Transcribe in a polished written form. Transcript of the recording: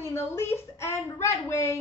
The Leafs and Red Wings.